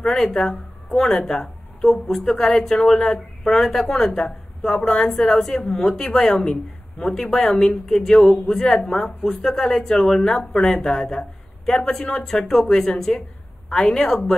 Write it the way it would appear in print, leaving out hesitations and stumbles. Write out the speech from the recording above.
પ્રણેતા કોણ હતા? તો પુસ્તકાલય ચળવળના પ્રણેતા કોણ હતા? તો આપણો આન્સર આવશે મોતીભાઈ અમીન. મોતીભાઈ અમીન કે જેઓ ગુજરાતમાં પુસ્તકાલય ચળવળના પ્રણેતા હતા. ત્યાર પછીનો છઠ્ઠો ક્વેશ્ચન છે, આઈને અકબર.